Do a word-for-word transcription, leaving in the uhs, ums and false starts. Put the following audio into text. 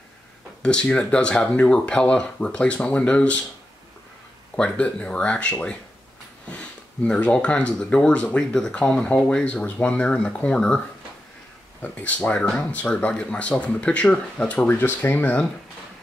This unit does have newer Pella replacement windows, quite a bit newer actually. And there's all kinds of the doors that lead to the common hallways. There was one there in the corner. Let me slide around. Sorry about getting myself in the picture. That's where we just came in.